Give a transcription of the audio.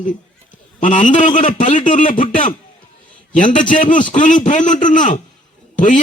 మన అందరూ కూడా పల్లెటూరులో పుట్టాం. ఎంతసేపు స్కూల్కి పోమంటున్నాం. పోయి.